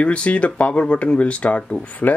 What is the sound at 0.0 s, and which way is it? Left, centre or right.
Speech, left.